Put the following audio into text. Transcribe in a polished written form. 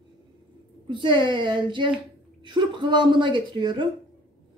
Güzelce şurup kıvamına getiriyorum.